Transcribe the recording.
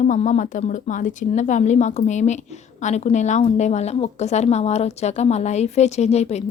మా అమ్మ, మా తమ్ముడు. మాది చిన్న ఫ్యామిలీ, మాకు మేమే అనుకునేలా ఉండేవాళ్ళం. ఒక్కసారి మా వారు వచ్చాక మా లైఫే చేంజ్ అయిపోయింది.